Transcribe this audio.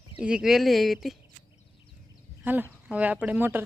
એ જીક વહેલી આવી હતી. હાલો, હવે આપણે મોટર.